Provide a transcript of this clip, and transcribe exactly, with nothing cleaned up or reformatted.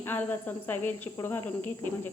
अर्धा चमचा वेलची पूड घालून घेतली, म्हणजे.